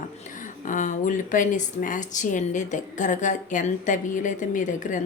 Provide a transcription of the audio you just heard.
ఉల్లిపాయని స్మాష్ చేయండి దగ్గరగా, ఎంత వీలైతే మీ దగ్గర.